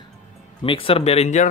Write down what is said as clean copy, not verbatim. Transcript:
Mixer Behringer